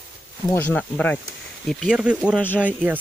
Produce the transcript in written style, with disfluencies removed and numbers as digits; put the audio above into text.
Можно брать и первый урожай, и